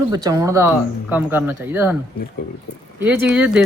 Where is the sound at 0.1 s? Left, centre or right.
Centre.